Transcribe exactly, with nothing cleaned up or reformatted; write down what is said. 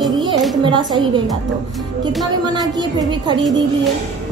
लिए हेल्थ मेरा सही रहेगा। तो कितना भी मना किए फिर भी खरीद ही लिए।